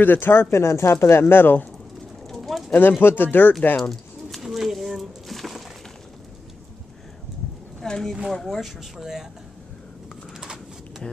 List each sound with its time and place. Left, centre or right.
0.0 s speech: left
0.5 s speech: left
0.9 s speech: left
2.2 s bird: centre
2.7 s speech: left
3.9 s pigeon: centre
7.8 s a woman's voice: centre